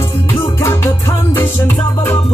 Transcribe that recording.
Look at the conditions of our